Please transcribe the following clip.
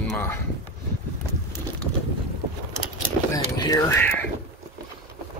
My thing here.